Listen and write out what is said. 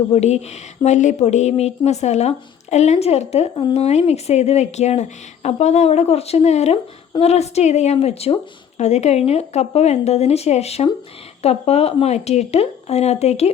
പൊടി, മല്ലിപ്പൊടി, മീറ്റ് മസാല എല്ലാം ചേർത്ത് നന്നായി മിക്സ് ചെയ്ത് വെക്കുകയാണ്. അപ്പോൾ അതവിടെ കുറച്ച് നേരം ഒന്ന് റെസ്റ്റ് ചെയ്യാൻ വെച്ചു. അത് കഴിഞ്ഞ് കപ്പ വെന്തതിന് ശേഷം കപ്പ മാറ്റിയിട്ട് അതിനകത്തേക്ക്.